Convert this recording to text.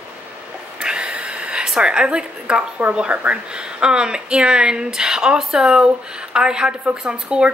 Sorry, I've like got horrible heartburn. And also I had to focus on schoolwork.